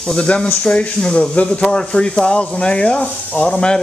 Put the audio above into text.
For the demonstration of the Vivitar 3000 AF automatic